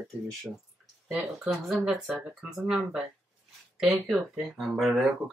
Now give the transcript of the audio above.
TV Show. Kanze ngatsabe, kanze nkambaye. Thank you pe. Ambara rero.